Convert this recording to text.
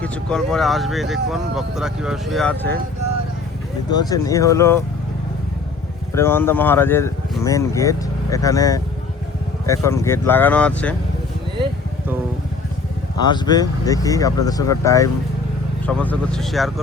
কিছুক্ষণ পরে আসবে। দেখুন ভক্তরা কিভাবে শুয়ে আছে, দেখতে পাচ্ছেন। এই হলো প্রেমানন্দ মহারাজের মেন গেট। এখানে এখন গেট লাগানো আছে। তো আসবে, দেখি আপনাদের সঙ্গে টাইম সমস্ত কিছু শেয়ার করব।